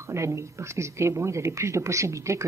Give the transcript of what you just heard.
la nuit, parce qu'ils étaient bons, ils avaient plus de possibilités que